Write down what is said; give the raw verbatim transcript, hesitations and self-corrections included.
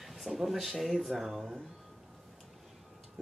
So I put my shades on.